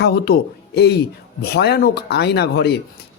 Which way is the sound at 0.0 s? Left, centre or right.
Left.